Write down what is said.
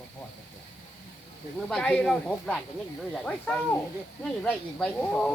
ถึงรางวัลที่ 1 6 ล้านก็ยังได้อีกใบหนึ่ง ยังได้อีกใบที่สอง